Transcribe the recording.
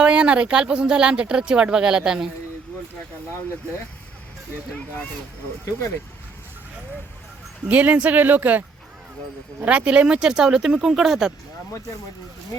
येणार आहे? कालपासून झालं आमच्या ट्रकची वाट बघायला आता आम्ही. दोन ट्रका लावलं तर येतील 10 हो, ठेवू का नाही? गेले ना सगळे लोक. रात्री लय मच्छर चावलं. तुम्ही कुंकड होतात? मच्छर मध्ये मी.